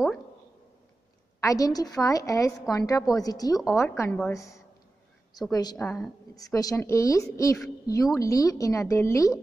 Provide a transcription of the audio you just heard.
Identify as contrapositive or converse. So question A is, if you live in a Delhi